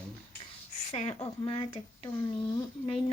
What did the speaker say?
แสงออกมาจากตรงนี้